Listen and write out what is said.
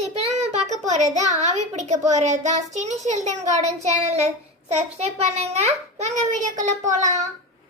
இப்போ நம்ம பார்க்க போகிறது ஆவி பிடிக்க போகிறது தான். ஸ்ரீனிஷ் health and garden சேனலை சப்ஸ்கிரைப் பண்ணுங்க. வாங்க வீடியோக்குள்ளே போகலாம்.